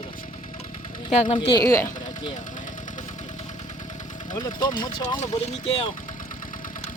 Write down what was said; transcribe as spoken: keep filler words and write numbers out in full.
จากน้ำเจเอื้อย โอ้ยแล้วต้มหมดช่องแล้วบ่ได้มีแก้ว